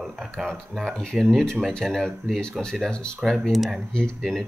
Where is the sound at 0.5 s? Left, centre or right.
Centre.